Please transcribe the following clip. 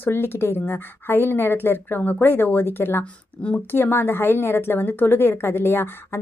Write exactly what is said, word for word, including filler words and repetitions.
சொல்லிக்கிட்டே இருங்க. ஹைல் நேரத்தில் இருக்கிறவங்க கூட இதை ஓதிக்கிடலாம். முக்கியமாக அந்த ஹைல் நேரத்தில் வந்து தொழுகை இருக்காது இல்லையா? அந்த.